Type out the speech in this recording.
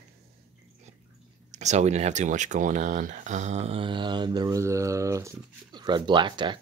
So we didn't have too much going on. There was a red-black deck.